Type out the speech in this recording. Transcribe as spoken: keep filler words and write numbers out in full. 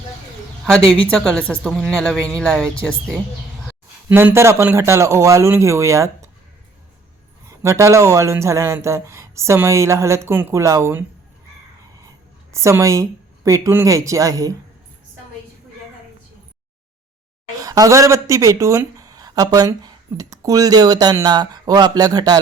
हा देवीचा कलश असतो म्हणून याला वेणी लावायची असते. नंतर आपण घटाला ओवाळून घेऊयात. घटाला ओवाळून झाल्यानंतर समईला हळद कुंकू लावून समई पेटून घ्यायची आहे. समईची पूजा करायची. अगरबत्ती पेटवून आपण कुलदेवतांना व आपल्या घटाला.